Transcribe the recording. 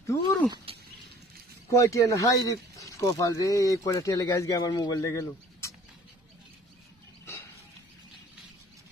দূর কয়টি না, হাই রে কপাল রে, এই কয়টা টেলে গাছ গিয়ে আমার মোবাইল গেল।